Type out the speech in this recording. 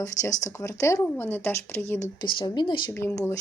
В чисту квартиру, вони теж приїдуть після обіду, щоб їм було.